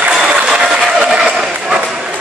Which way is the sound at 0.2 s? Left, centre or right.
Centre.